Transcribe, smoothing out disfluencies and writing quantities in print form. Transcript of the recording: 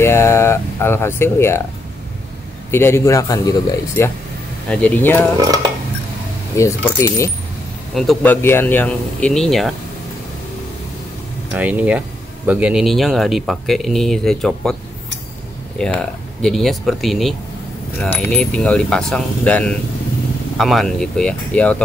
Ya alhasil ya tidak digunakan gitu guys ya. Nah jadinya ya seperti ini. Untuk bagian yang ininya, nah ini ya, bagian ininya nggak dipakai, ini saya copot ya, jadinya seperti ini. Nah ini tinggal dipasang dan aman gitu ya. Ya.